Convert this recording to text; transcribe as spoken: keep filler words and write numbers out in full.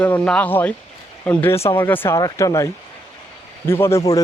যেন না হয়, কারণ ড্রেস আমার কাছে আর একটা নাই, বিপদে পড়ে।